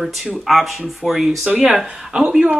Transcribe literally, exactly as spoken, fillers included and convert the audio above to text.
Two option for you. So yeah, I hope you all